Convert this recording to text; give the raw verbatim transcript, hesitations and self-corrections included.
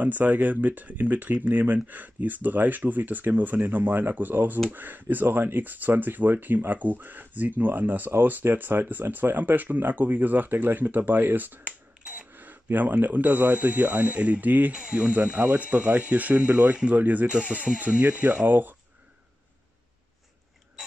Anzeige mit in Betrieb nehmen. Die ist dreistufig, das kennen wir von den normalen Akkus auch so. Ist auch ein X zwanzig Volt Team Akku, sieht nur anders aus. Derzeit ist ein zwei Ampere-Stunden Akku, wie gesagt, der gleich mit dabei ist. Wir haben an der Unterseite hier eine L E D, die unseren Arbeitsbereich hier schön beleuchten soll. Ihr seht, dass das funktioniert hier auch.